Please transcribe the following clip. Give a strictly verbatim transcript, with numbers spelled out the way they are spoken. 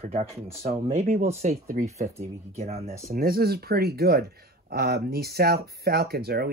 Production. So maybe we'll say three fifty we could get on this. And this is pretty good. Um, these Sal- Falcons are always